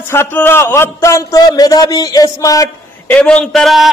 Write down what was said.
ছাত্ররা অত্যন্ত মেধাবী, স্মার্ট এবং তারা।